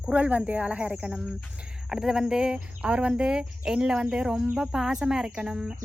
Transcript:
குரல் வந்து அழகாக இருக்கணும். அடுத்தது வந்து அவர் வந்து என்னில் வந்து ரொம்ப பாசமாக இருக்கணும்.